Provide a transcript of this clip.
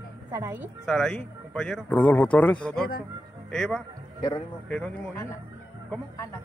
Saraí. Saraí, compañero. Rodolfo Torres. Rodolfo. Eva. Jerónimo. Jerónimo y Ana. ¿Cómo? Ana.